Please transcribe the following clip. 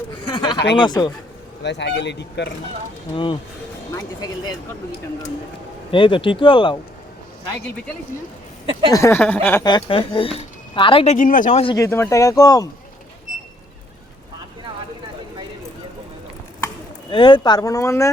কেমন আছো? ভাই, সাইকেলে ঠিক কর না। হুম। এই তো ঠিক করলাম। সাইকেল বেচালিস না। আরেকটা কিনবা, সমস্যা কি? তোমার টাকা কম। এই পারবো না মানে।